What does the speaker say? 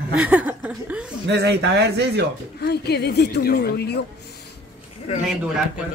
¿Necesitas ejercicio? Ay, qué dedito me dolió.